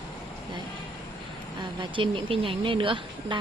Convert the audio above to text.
Đấy. Và trên những cái nhánh này nữa.